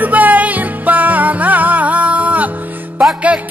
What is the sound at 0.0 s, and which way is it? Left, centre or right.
Music, right.